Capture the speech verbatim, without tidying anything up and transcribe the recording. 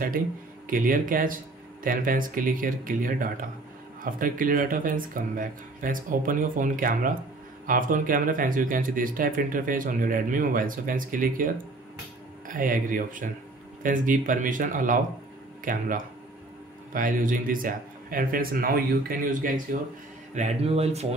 Setting, clear cache, then friends click here clear data. After clear data friends come back. Friends open your phone camera. After on camera friends you can see this type interface on your Redmi mobile. So friends click here I agree option. Friends give permission, allow camera while using this app. And friends now you can use guys your Redmi mobile phone.